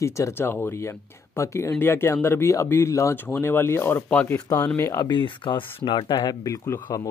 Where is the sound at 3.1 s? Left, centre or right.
Left.